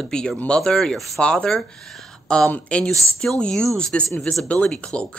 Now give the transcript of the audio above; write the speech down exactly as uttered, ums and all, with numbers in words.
Be your mother, your father, um, and you still use this invisibility cloak.